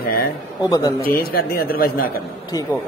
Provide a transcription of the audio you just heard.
है वो बदलना, चेंज कर दें, अदरवाइज ना करना। ठीक हो।